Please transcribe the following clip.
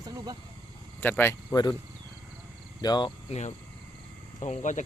สักรูปปะ จัดไปวัยรุ่น เดี๋ยวเนี่ยครับ ผมก็จะ